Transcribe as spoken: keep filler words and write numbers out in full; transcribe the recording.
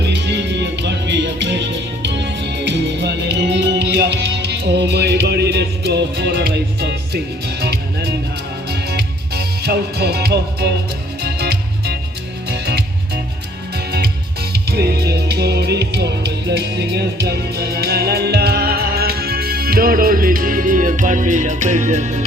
Genius, but we are precious. Hallelujah, hallelujah. Oh my body, let's go for a rise of sing. Na, na, na, na. Shout ho ho ho. Gracious God is always blessing us. Na, na, na, na, na. Not only genius, but we are precious.